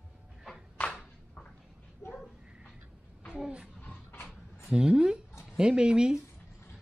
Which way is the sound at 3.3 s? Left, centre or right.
Centre.